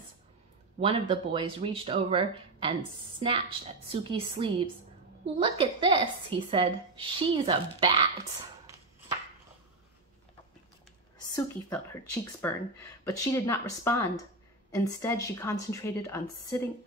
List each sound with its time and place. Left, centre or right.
0.7 s a woman's voice: centre
11.3 s a woman's voice: centre